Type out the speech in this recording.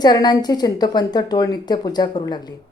चरणांची चिंतोपंत टोळ नित्य पूजा करू लागले.